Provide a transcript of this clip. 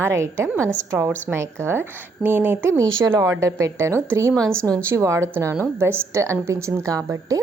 Item మన sprouts maker. నేనైతే మీషోలో ఆర్డర్ పెట్టాను. 3 మంత్స్ నుంచి వాడుతున్నాను. బెస్ట్ అనిపించింది కాబట్టి.